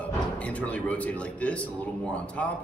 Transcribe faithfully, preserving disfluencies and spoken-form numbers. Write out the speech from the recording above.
Internally rotated like this, and a little more on top.